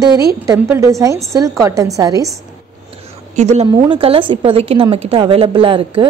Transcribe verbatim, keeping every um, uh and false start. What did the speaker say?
Chanderi temple design silk cotton sarees. இதில் மூணு colours இப்போதைக்கு நம்மக்கிட்ட அவைலபிளாக இருக்குது.